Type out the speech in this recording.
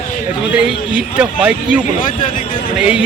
তোমাদের এই ঈদটা হয় কি উপলক্ষে, মানে এই?